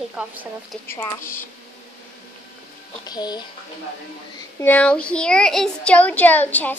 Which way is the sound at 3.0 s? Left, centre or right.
Centre.